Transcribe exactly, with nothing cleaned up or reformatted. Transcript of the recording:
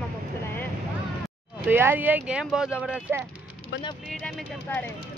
हम हैं। तो यार ये गेम बहुत ज़बरदस्त है, बंदा फ्री टाइम में करता रहे।